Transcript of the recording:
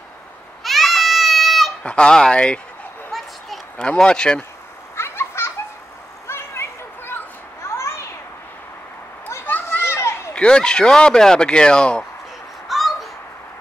Hi. Hi. Watch this. I'm watching. I'm the fastest runner in the world. No, I am. Good job, Abigail. Oh.